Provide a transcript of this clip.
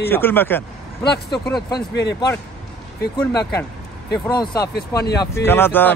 في كل مكان. Blackstock Road، Finsbury Park، في كل مكان، في فرنسا، في اسبانيا، في كندا.